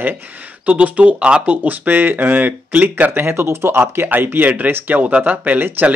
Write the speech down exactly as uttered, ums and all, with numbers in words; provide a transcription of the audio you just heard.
है तो दोस्तों आप उस पर क्लिक करते हैं तो दोस्तों आपके I P address क्या होता था, पहले चले।